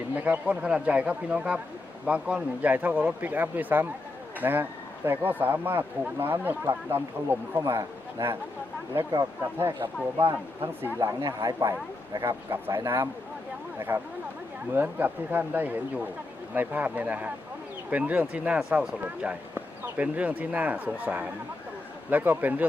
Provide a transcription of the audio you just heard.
นะครับก้อนขนาดใหญ่ครับพี่น้องครับ บางก้อนใหญ่เท่ากับรถปิกอัพด้วยซ้ำนะฮะแต่ก็สามารถถูกน้ำเนี่ยผลักดันถล่มเข้ามานะฮะและก็กระแทกกับตัวบ้านทั้งสี่หลังเนี่ยหายไปนะครับกับสายน้ำ นะครับ เหมือนกับที่ท่านได้เห็นอยู่ในภาพเนี่ยนะฮะเป็นเรื่องที่น่าเศร้าสลดใจ เป็นเรื่องที่น่าสงสาร และก็เป็นเรื่อง